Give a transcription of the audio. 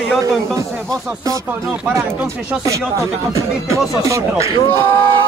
Otto, entonces vos sos Otto, no, pará, entonces yo soy Otto, te confundiste, vos sos otro.